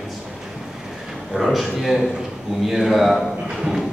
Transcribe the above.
Rocznie umiera.